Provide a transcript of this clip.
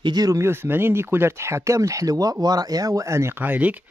يديروا 180. les couleurs تاعها كامل حلوة ورائعة وانيقه. هاي ليك.